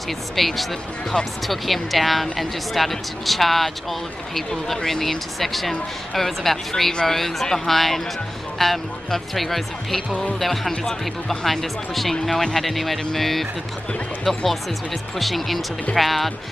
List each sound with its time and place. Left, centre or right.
0.4 s speech: centre
1.1 s speech: left
1.5 s speech: centre